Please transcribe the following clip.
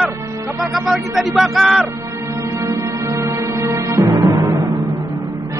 Kapal-kapal kita dibakar!